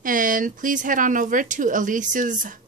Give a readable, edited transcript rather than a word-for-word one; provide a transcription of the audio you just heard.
And please head on over to Alicia's